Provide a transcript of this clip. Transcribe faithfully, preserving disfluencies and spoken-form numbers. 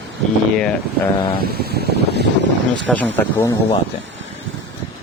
І, е, ну, скажімо так, лонгувати.